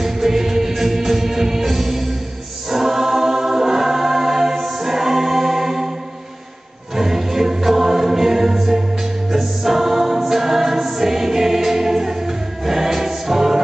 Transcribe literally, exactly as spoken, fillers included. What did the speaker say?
So I say, thank you for the music, the songs I'm singing. Thanks for.